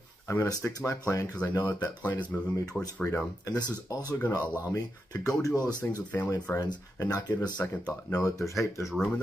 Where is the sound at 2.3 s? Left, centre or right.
Left.